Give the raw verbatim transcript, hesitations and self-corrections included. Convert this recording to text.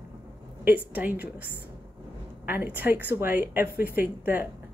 It's dangerous, and it takes away everything that